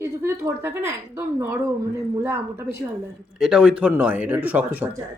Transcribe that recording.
কিছু কিছু থোর থাকে না একদম নরম, মানে মোলায়েম, ওটা বেশি ভালো লাগে। এটা ওই থোর নয়, এটা একটু শক্ত শক্ত।